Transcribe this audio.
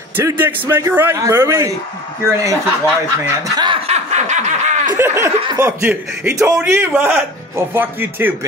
Two dicks make a right, movie. You're an ancient wise man. Fuck you. He told you, man. Well, fuck you too, bitch.